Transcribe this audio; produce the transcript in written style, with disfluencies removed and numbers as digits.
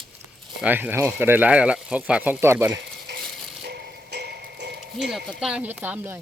ไปแล้วก็ได้หลายแล้วล่ะของฝากของตอนบัดนี้ นี่แหละกระต้าเฮ็ด300